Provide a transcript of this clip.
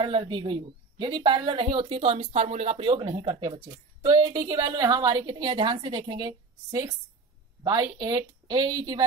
Parallel दी गई हो। यदि पैरेलल नहीं होती तो हम इस फार्मूले का प्रयोग नहीं करते बच्चे। तो AD की वैल्यू यहाँ हमारी कितनी है, ध्यान से देखेंगे 6/8, AE की।